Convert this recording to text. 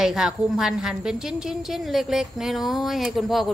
ค่ะ คุมพันหั่นเป็นชิ้นๆๆ เล็กๆ น้อยๆ ให้คุณพ่อคุณ